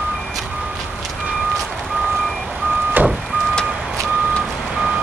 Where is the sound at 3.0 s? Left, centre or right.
Right.